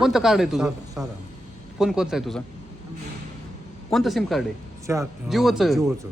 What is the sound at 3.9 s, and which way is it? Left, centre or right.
Speech, centre.